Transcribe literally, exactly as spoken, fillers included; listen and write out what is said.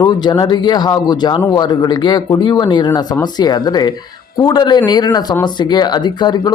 ಜನರಿಗೆ ಹಾಗೂ ಜಾನುವಾರುಗಳಿಗೆ ಕುಡಿಯುವ ನೀರಿನ ಸಮಸ್ಯೆಯಾದರೆ ಕೂಡಲೇ ನೀರಿನ ಸಮಸ್ಯೆಗೆ ಅಧಿಕಾರಿಗಳು.